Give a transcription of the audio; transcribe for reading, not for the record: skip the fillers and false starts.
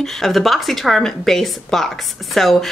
Of the BoxyCharm base box. So